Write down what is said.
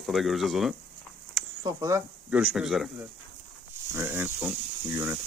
Sofrada göreceğiz onu. Sofrada Görüşmek üzere. Ve en son yönetmen.